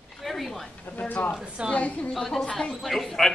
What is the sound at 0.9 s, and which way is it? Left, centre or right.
Speech, left.